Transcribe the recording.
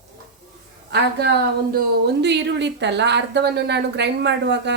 ಆಗ ಒಂದು ಈರುಳ್ಳಿ ಇತ್ತಲ್ಲ, ಅರ್ಧವನ್ನು ನಾನು ಗ್ರೈಂಡ್ ಮಾಡುವಾಗ.